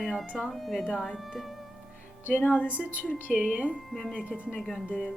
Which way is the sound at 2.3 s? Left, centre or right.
Left.